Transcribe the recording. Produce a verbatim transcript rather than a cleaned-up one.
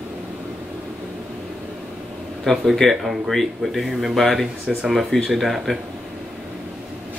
Don't forget, I'm great with the human body since I'm a future doctor.